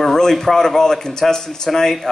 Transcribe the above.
We're really proud of all the contestants tonight.